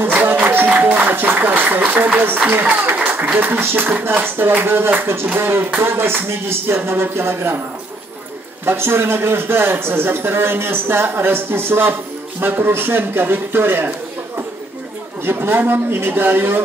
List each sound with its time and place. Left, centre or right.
0.0 s a sound: right
1.0 s speech: right
2.8 s music: right
3.3 s a man's voice: right
8.6 s a man's voice: right
15.2 s a man's voice: right